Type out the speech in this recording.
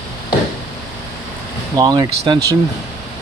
Long extension.